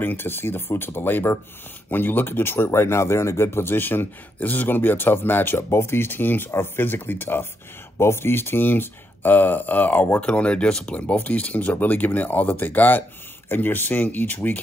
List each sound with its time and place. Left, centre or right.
0.0 s speech: left
10.2 s speech: centre